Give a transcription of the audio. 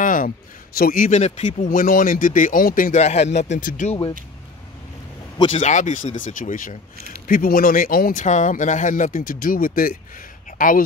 So even if people went on and did their own thing that I had nothing to do with, which is obviously the situation, people went on their own time and I had nothing to do with it, I was